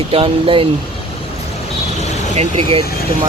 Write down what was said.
Turn લઈને entry ગેટમાં.